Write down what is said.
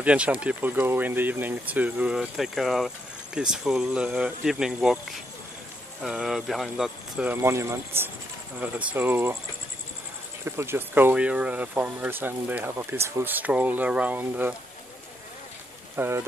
Vientiane people go in the evening to take a peaceful evening walk behind that monument. So people just go here, farmers, and they have a peaceful stroll around the